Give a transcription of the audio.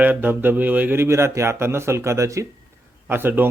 धबधबे वगैरे बी राहते, आता नसल कदाचित असं.